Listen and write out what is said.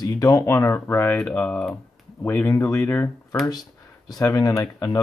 You don't want to ride Waving Deleter first. Just having another